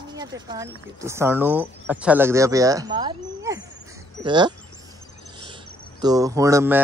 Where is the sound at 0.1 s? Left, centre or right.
Centre.